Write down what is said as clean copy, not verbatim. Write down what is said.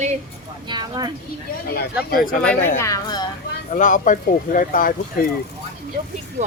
งามมาก อะไร แล้วปลูกทำไมไม่งามเหรอ เราเอาไปปลูกทีไรตายทุกที ลูกพริกหยวก